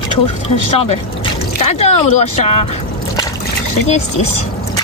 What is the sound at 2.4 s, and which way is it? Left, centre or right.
Speech, centre.